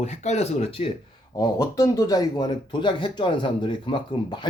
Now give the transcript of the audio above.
헷갈려서 그렇지 어떤 도자기고 간에 도자기 할 줄 아는 사람들이 그만큼 많이.